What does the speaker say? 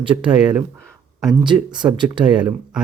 Subject ആയാലും 5 subject ആയാലും.